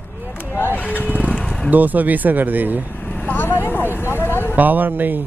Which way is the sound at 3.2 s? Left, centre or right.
Left.